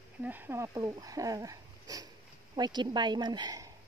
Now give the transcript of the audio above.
นะเอามาปลูก ไว้กินใบมัน